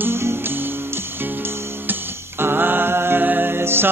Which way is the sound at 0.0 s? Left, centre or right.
Right.